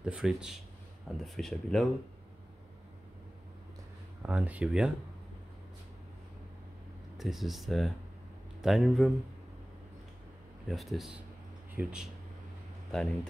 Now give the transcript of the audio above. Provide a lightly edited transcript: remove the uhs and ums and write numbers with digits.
The fridge and the freezer below. And here we are. This is the dining room. You have this huge dining